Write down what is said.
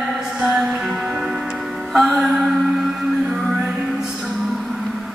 Like autumn in a rainstorm.